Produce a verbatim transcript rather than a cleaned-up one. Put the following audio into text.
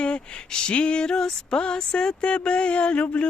Щиро, спасе, тебе я люблю.